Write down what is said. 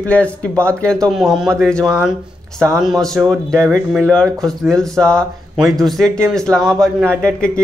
Players की बात करें तो मोहम्मद रिजवान, शान मसूद, डेविड मिलर, खुशदिल शाह। वहीं दूसरी टीम इस्लामाबाद यूनाइटेड के की